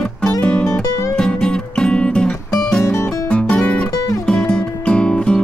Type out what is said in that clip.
(no speech)